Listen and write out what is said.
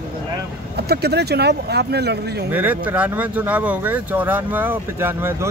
अब तक कितने चुनाव आपने लड़ रही होंगे? मेरे 93 चुनाव हो गए, 94 और 95, दो।